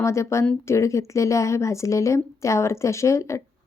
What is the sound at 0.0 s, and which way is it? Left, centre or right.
Speech, left.